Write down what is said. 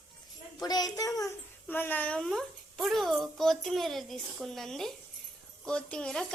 ఇప్పుడైతే మా నాన్నమ్మ ఇప్పుడు కొత్తిమీర తీసుకుందండి. కొత్తిమీర.